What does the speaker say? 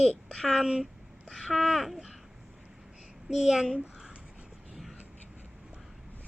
ทำท่า เลียน